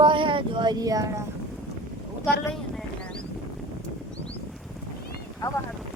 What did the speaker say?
હે જો હરિયાળા ઉતાર લઈએ ને આવા.